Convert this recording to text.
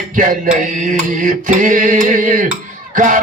ಕೆಲೈತಿ.